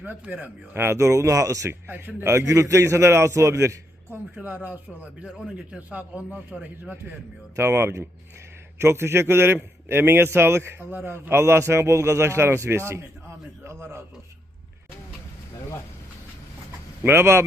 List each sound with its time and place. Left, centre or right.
0.0 s a man's voice: right
0.9 s a man's voice: right
4.4 s a man's voice: right
7.5 s a man's voice: right
17.0 s a man's voice: right